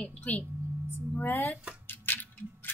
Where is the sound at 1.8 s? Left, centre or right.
Left.